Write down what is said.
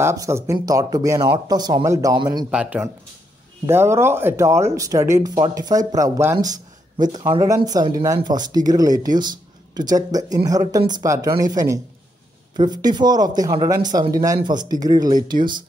Has been thought to be an autosomal dominant pattern. Devereaux et al. Studied 45 probands with 179 first-degree relatives to check the inheritance pattern, if any. 54 of the 179 first-degree relatives